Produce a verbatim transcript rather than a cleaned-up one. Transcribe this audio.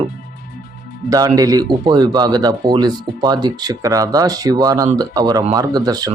ದಾಂಡೇಲಿ ಉಪವಿಭಾಗದ ಪೊಲೀಸ್ ಉಪಾಧೀಕ್ಷಕರಾದ ಶಿವಾನಂದ್ ಅವರ ಮಾರ್ಗದರ್ಶನ.